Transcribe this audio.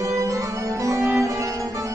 (no speech)